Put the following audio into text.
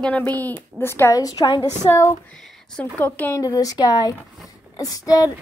Gonna be, this guy is trying to sell some cocaine to this guy. Instead,